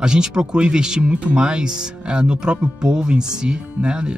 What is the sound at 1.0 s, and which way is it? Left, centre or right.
Speech, right.